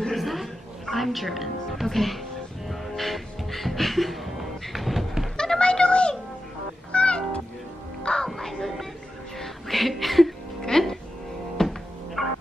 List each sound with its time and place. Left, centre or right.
0.1 s music: centre
5.4 s a sound: left
6.9 s music: left
8.3 s music: centre
10.6 s music: centre